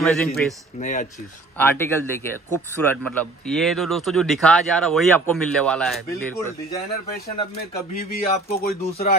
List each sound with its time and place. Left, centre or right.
0.0 s speech: centre
0.7 s speech: left
1.6 s speech: centre
8.0 s speech: left